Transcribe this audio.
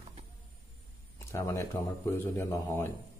তাৰমানে এইটো আমাৰ প্ৰয়োজনীয় নহয়।